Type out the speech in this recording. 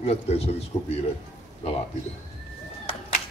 In attesa di scoprire la lapide.